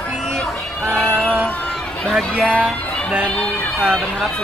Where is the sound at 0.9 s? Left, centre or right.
Centre.